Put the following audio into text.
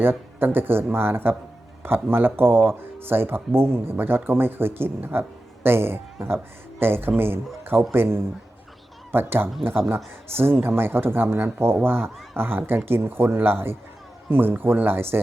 ยอดตั้งแต่เกิดมานะครับ ผัดมะละกอใส่ผักบุ้งเนี่ยบายอดก็ไม่เคยกินนะครับ แต่นะครับแต่เขมรเขาเป็น ประจำนะครับนะซึ่งทำไมเขาถึงทำแบบนั้น เพราะว่าอาหารการกินคนหลาย หมื่นคนหลายแสน